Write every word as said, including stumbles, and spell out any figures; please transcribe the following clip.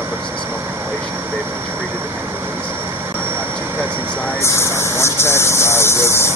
Suffered some smoke inhalation. They've been treated and released. Uh, two pets inside. Uh, one pet uh, was